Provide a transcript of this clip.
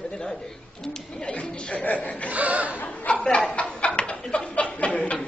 Than I do. Yeah, you can just share. But.